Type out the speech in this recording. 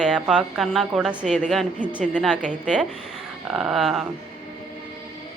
వేపాకు కన్నా కూడా చేదుగా అనిపించింది నాకైతే.